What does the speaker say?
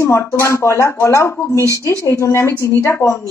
বর্তমান কলাও খুব মিষ্টি, সেই জন্য আমি চিনিটা কম।